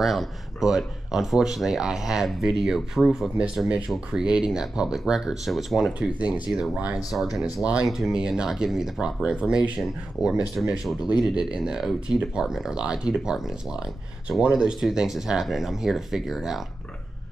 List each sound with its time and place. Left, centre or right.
0.0 s speech: centre
5.9 s speech: centre
6.5 s speech: centre
10.2 s speech: left
10.6 s speech: centre